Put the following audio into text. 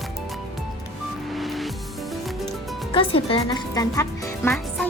ก็เสร็จไปแล้วนะคะการพับมาไส้